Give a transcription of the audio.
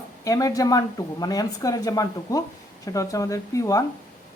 M এর যে মানটুকু, মানে এম স্কোয়ারের যে মানটুকু, সেটা হচ্ছে আমাদের P1।